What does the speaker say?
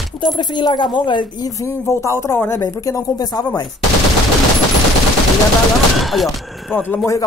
Então eu preferi largar a mão, galera, e vim voltar outra hora, né, bem? Porque não compensava mais. Aí, ó. Pronto, ela morreu.